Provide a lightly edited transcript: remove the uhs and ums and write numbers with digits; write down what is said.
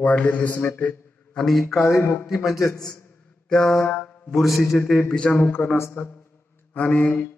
वाढलेली दिसून येते. आणि काळी भुकटी म्हणजेच त्या बुरशीचे ते बीजाणू कण असतात. आणि.